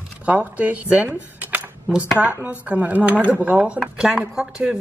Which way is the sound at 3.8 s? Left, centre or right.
Centre.